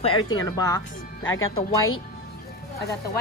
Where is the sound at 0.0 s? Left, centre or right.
Centre.